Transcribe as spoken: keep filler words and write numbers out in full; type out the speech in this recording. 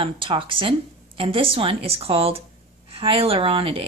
Um, toxin, and this one is called hyaluronidase.